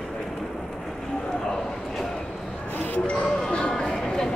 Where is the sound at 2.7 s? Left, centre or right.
Left.